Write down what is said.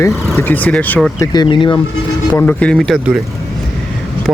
এটি সিলেট শহর থেকে মিনিমাম 15 কিলোমিটার দূরে।